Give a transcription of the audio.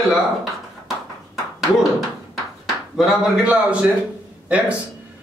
ગુણ બરાબર કેટલા આવશે? X.